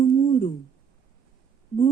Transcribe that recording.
3.